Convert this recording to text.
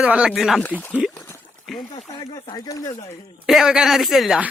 ভালো লাগছে নামতি। এ ওইখানে দিচ্ছে।